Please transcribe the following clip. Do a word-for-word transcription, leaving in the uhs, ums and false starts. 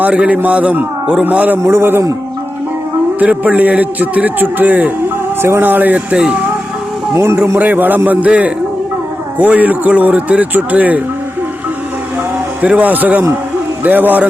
மார்கழி மாதம் ஒரு மாதம் முழுவதும் திருப்பள்ளி எழுச்சி திருச்சுற்று சிவனாலயத்தை மூன்று முறை வலம் வந்து கோயிலுக்குள் ஒரு திருச்சுற்று திருவாசகம் தேவாரம்.